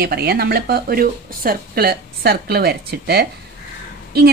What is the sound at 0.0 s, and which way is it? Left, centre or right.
A woman's voice, right.